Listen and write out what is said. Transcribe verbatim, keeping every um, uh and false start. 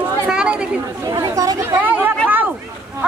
सानैदेखि। ए, यो खाऊ।